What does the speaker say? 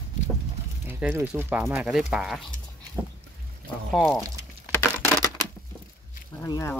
ได้ไปสู้ปลามาก็ได้ปลา ปลาข้อ มาทางนี้